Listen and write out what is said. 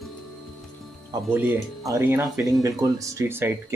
अब बोलिए, आ रही है ना फीलिंग बिल्कुल स्ट्रीट साइड के।